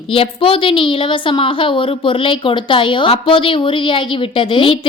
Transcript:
எப்போது நீ இலவசமாக ஒரு பொருளை கொடுத்தாயோ அப்போதே உறுதியாகி விட்டது, நீ.